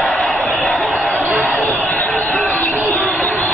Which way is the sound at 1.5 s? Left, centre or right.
Left.